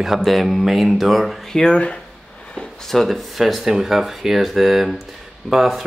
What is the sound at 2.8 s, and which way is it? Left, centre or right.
Speech, centre.